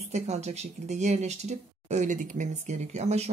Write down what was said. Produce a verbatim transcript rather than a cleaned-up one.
Üste kalacak şekilde yerleştirip öyle dikmemiz gerekiyor. Ama şu